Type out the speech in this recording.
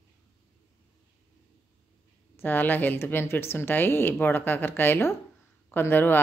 చాలా health benefits ఉంటాయి ఈ బోడకాకరకాయలు. కొందరు.